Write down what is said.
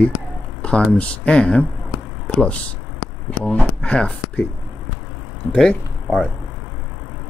Times m plus 1 half p. Okay, all right.